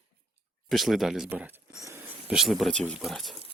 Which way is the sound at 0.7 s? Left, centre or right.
Centre.